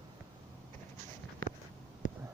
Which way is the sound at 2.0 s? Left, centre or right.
Left.